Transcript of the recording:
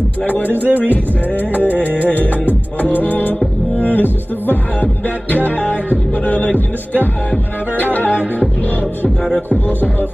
Like, what is the reason? Oh, it's just the vibe that guy. She put her leg in the sky whenever I pull up. She got her clothes off.